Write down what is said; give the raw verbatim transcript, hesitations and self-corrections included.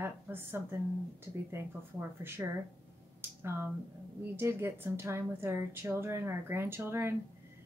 That was something to be thankful for, for sure. Um, we did get some time with our children, our grandchildren.